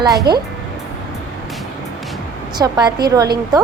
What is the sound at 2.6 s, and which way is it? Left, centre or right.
A woman's voice, centre.